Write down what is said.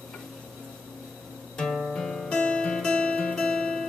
(no speech)